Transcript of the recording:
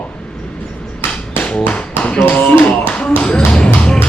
오.